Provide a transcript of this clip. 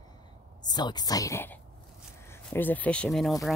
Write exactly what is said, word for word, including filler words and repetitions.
So excited. There's a fisherman over